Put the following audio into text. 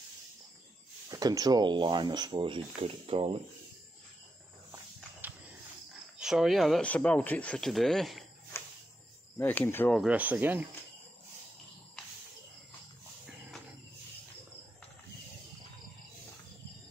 A control line, I suppose you could call it. So yeah, that's about it for today. Making progress again.